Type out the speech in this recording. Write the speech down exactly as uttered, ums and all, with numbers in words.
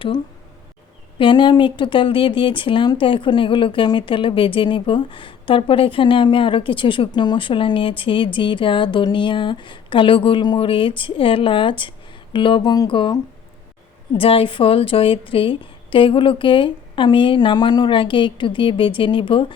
প্যানে আমি একটু তেল দিয়ে দিয়েছিলাম, তো এখন এগুলোকে আমি তেলে ভেজে নিব। তারপর এখানে আমি আরও কিছু শুকনো মশলা নিয়েছি, জিরা, ধনিয়া, কালো গোলমরিচ, এলাচ, লবঙ্গ, জায়ফল, জয়ত্রী। তো এগুলোকে আমি নামানোর আগে একটু দিয়ে ভেজে নিব।